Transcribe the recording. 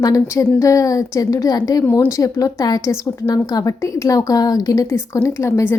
మనం చంద్రుడు అంటే మూన్ షేప్లో తయారు చేసుకుంటున్నాం కాబట్టి ఇట్లా ఒక గిన్నె తీసుకొని ఇట్లా మెజర్.